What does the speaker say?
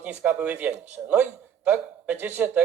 Lotniska były większe. No i tak będziecie.